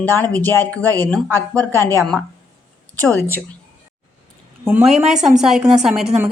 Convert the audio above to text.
എന്താണ് വിചാരിക്കുക എന്നും അക്ബർ ഖാന്റെ അമ്മ ചോദിച്ചു. ഉമ്മയുമായി സംസാരിക്കുന്ന സമയത്ത് നമുക്ക്